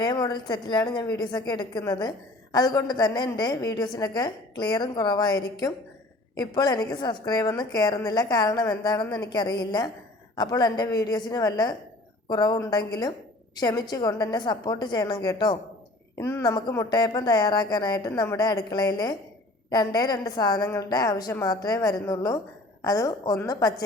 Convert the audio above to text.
Model സെറ്റിലാണ് ഞാൻ വീഡിയോസൊക്കെ എടുക്കുന്നത്. അതുകൊണ്ട് തന്നെ എന്റെ വീഡിയോസിനൊക്കെ ക്ലിയറും കുറവായിരിക്കും. ഇപ്പോൾ എനിക്ക് സബ്സ്ക്രൈബൊന്നും കയറുന്നില്ല. കാരണം എന്താണെന്ന് എനിക്കറിയില്ല. അപ്പോൾ എന്റെ വീഡിയോസിന് വല്ല കുറവുണ്ടെങ്കിലും ക്ഷമിച്ചുകൊണ്ട് എന്നെ സപ്പോർട്ട് ചെയ്യണം കേട്ടോ. ഇന്ന് നമുക്ക് മുട്ടയപ്പം തയ്യാറാക്കാനായിട്ട് നമ്മുടെ അടുക്കളയിൽ രണ്ടേ രണ്ട് സാധനങ്ങളുടെ ആവശ്യം മാത്രമേ വരുന്നുള്ളൂ. അത് ഒന്ന് പച്ച